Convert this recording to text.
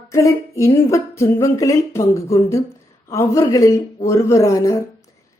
மக்களின் இன்பத் துன்பங்களில் பங்கு கொண்டு அவர்களில் ஒருவரானார்.